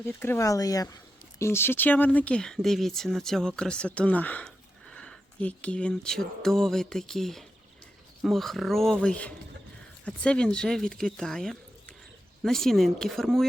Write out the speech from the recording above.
Відкривала я інші чемерники. Дивіться на цього красотуна. Який він чудовий такий, махровий. А це він вже відквітає. Насінинки формує.